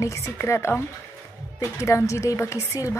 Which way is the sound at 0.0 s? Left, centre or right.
Left.